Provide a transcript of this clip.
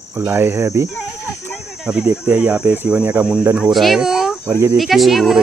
लाए हैं। अभी देखते हैं यहाँ पे शिवन्या का मुंडन हो रहा है और ये देखिए रो।